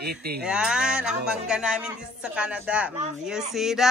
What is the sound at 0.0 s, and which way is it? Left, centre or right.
Speech, right.